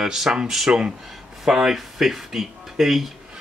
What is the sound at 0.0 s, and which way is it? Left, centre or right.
Speech, centre.